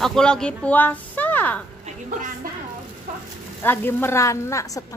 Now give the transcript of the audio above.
Aku lagi puasa. Lagi merana. Lagi merana.